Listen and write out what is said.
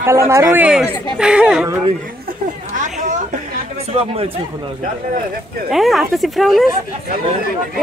Καλαμαρούι. Σου είπαμε έτσι με φωνάζουν. Αυτές οι φράουλες.